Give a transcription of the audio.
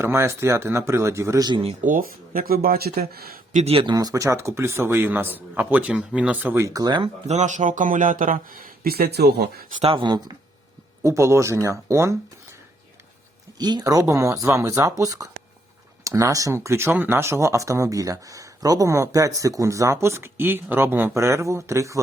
Має стояти на приладі в режимі OFF, як ви бачите. Під'єднуємо спочатку плюсовий у нас, а потім мінусовий клем до нашого акумулятора. Після цього ставимо у положення ON і робимо з вами запуск нашим ключом нашого автомобіля. Робимо 5 секунд запуск і робимо перерву 3 хвилини.